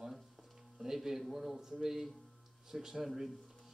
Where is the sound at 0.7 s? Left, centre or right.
Centre.